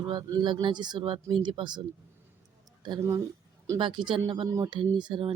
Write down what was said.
लग्नाची सुरुवात मेहंदीपासून. तर मग बाकीच्यांना पण मोठ्यांनी सर्वांनी.